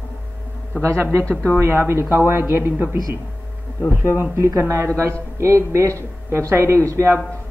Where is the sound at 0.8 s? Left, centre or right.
Right.